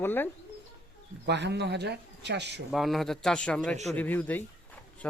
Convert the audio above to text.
বললেন? 52,400। 52,400। আমরা একটু রিভিউ দেই।